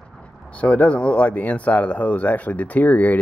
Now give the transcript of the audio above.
So it doesn't look like the inside of the hose actually deteriorated.